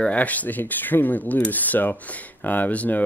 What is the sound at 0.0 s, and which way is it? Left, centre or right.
Speech, left.